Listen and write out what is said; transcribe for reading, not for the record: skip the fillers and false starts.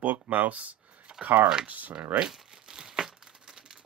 Book Mouse cards. All right.